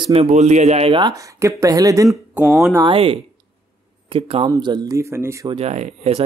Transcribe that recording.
में बोल दिया जाएगा कि पहले दिन कौन आए कि काम जल्दी फिनिश हो जाए, ऐसा।